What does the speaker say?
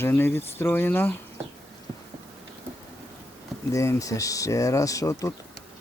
Не відстроєна. Дивимося ще раз, що тут.